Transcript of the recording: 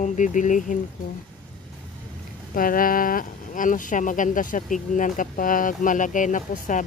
Bibilihin ko. Para ano siya, maganda siya tignan kapag malagay na po sa